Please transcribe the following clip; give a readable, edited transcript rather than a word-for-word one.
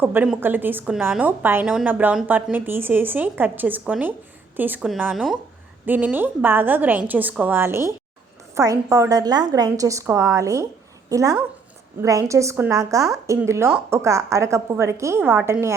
కొబ్బరి ముక్కలు తీసుకున్నాను. పైన ఉన్న బ్రౌన్ పార్ట్ని తీసేసి కట్ చేసుకొని తీసుకున్నాను. దీనిని బాగా గ్రైండ్ చేసుకోవాలి. ఫైన్ పౌడర్లా గ్రైండ్ చేసుకోవాలి. ఇలా గ్రైండ్ చేసుకున్నాక ఇందులో ఒక అరకప్పు వరకు వాటర్ని.